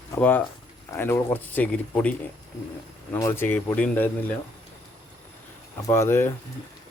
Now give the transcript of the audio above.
അപ്പോൾ അതിന്റെ കൂടെ കുറച്ച് ചകിരിപ്പൊടി, നമ്മൾ ചകിരിപ്പൊടി ഉണ്ടായിരുന്നില്ല. അപ്പോൾ അത്.